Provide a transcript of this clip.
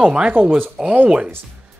Michael was always